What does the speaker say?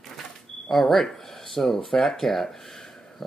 All right, so Fat Cat.